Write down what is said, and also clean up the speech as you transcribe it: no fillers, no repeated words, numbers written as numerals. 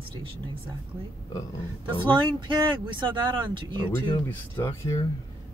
Station exactly. Uh-oh. The Flying Pig. We saw that on YouTube. Are we going to be stuck here?